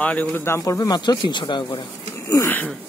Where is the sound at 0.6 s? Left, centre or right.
Left.